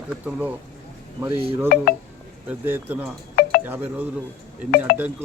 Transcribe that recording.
నాయకత్వంలో మరి ఈరోజు పెద్ద ఎత్తున 50 రోజులు ఎన్ని అడ్డంకులు.